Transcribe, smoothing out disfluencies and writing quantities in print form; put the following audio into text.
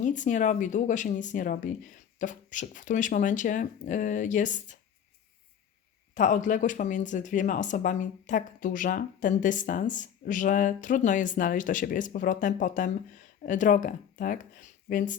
Nic nie robi, długo się nic nie robi, to w którymś momencie jest ta odległość pomiędzy dwiema osobami tak duża, ten dystans, że trudno jest znaleźć do siebie z powrotem potem drogę, tak? Więc